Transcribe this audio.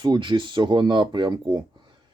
Суджі з цього напрямку.